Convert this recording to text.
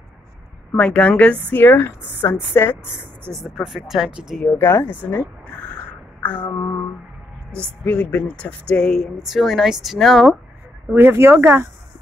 My Ganga's here, sunset. This is the perfect time to do yoga, isn't it? Just really been a tough day, and it's really nice to know we have yoga.